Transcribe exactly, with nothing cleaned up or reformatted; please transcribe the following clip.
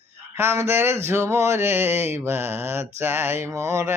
হামদের ঝুমরে বাঁচাই মোরা।